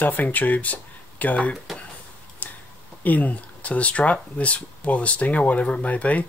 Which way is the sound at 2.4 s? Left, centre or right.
Left.